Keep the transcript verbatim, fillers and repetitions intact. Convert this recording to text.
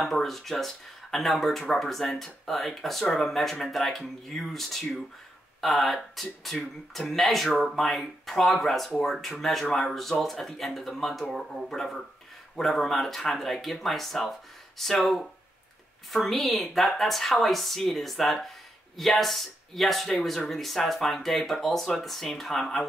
Number is just a number to represent like a sort of a measurement that I can use to uh, to, to, to measure my progress or to measure my results at the end of the month or, or whatever, whatever amount of time that I give myself. So for me, that, that's how I see it, is that yes, yesterday was a really satisfying day, but also at the same time, I